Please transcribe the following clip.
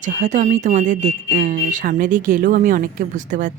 হয়তো আমি তোমাদের সামনে দিয়ে গেলেও আমি অনেককে বুঝতে পারছি।